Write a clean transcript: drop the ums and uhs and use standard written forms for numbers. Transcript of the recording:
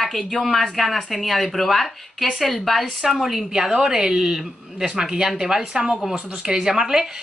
Que yo más ganas tenía de probar, que es el bálsamo limpiador, el desmaquillante bálsamo, como vosotros queréis llamarle,